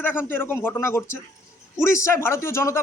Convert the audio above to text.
দেখান তো এরকম ঘটনা ঘটছে। উড়িষ্যায় ভারতীয় জনতা।